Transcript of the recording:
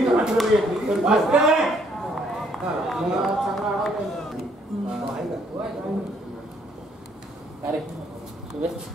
अरे.